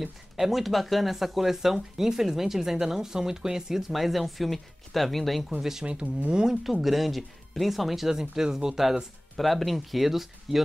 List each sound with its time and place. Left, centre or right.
0.0 s speech: centre
3.9 s speech: centre
5.6 s speech: centre
6.6 s speech: centre
8.1 s speech: centre
9.4 s speech: centre